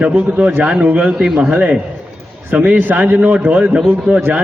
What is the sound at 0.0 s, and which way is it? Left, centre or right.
A man's voice, right.